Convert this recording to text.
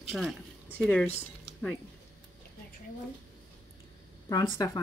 But see, there's like Can I try one? Brown stuff on.